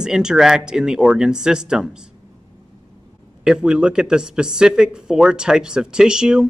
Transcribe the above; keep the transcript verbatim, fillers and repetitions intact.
Interact in the organ systems. If we look at the specific four types of tissue,